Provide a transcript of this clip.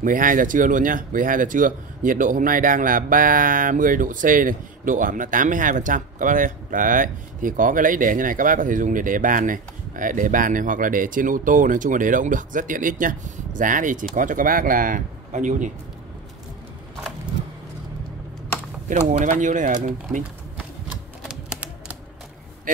12 giờ trưa luôn nhá, 12 giờ trưa. Nhiệt độ hôm nay đang là 30 độ C này, độ ẩm là 82% các bác thấy. Đấy, thì có cái lấy để như này các bác có thể dùng để để bàn này. Đấy, để bàn này hoặc là để trên ô tô, nói chung là để đâu cũng được, rất tiện ích nhá. Giá thì chỉ có cho các bác là bao nhiêu nhỉ? Cái đồng hồ này bao nhiêu đây hả Minh?